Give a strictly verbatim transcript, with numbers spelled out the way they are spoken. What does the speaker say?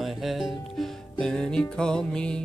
My head, and he called me.